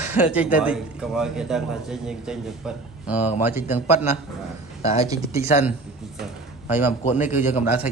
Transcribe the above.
ចេញទៅតិច កុំឲ្យគេដឹងថាចេញយើងចេញទៅពិត អឺកុំឲ្យចេញទាំងពិតណាតែឲ្យចេញតិចតិចសិន តិចសិន ហើយមកប្រកួតនេះគឺយើងកម្ដៅសាច់។